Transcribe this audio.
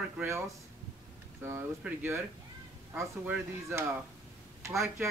Rails, so it was pretty good. I also wear these Flakjak